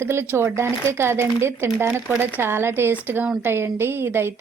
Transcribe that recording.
చూడడానికే కాదండి, తినడానికి కూడా చాలా టేస్ట్గా ఉంటాయండి. ఇదైతే.